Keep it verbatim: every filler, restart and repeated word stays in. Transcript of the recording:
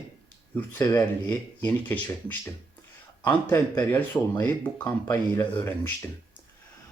Yurtseverliği yeni keşfetmiştim. Anti-emperyalist olmayı bu kampanyayla öğrenmiştim.